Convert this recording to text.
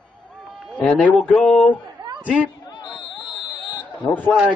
And they will go deep. No flag.